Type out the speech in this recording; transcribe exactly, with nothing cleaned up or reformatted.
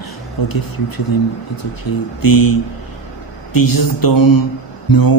I'll get through to them. It's okay. They, they just don't know.